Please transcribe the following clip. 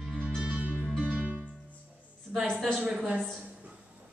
By special request.